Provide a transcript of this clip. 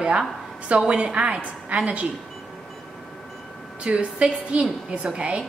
So we need add energy to 16 is okay.